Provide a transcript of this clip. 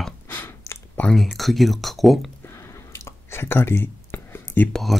빵이 크기도 크고 색깔이 이뻐가지고.